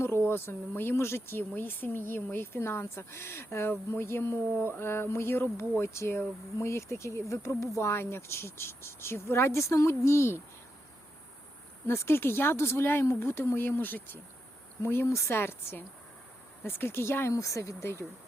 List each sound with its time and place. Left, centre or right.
0.0 s speech: left
11.9 s speech: left
17.3 s speech: left